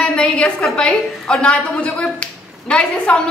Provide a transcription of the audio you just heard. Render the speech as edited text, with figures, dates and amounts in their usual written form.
मैं नहीं गेस कर पाई और ना तो मुझे कोई गाइस ये साउंड।